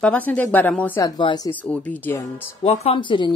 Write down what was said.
Babatunde Gbadamosi advises obedience. Welcome to the